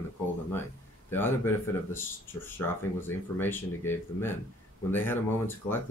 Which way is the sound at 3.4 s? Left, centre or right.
Centre.